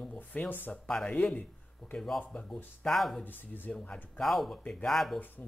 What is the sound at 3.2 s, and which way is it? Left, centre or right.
Speech, left.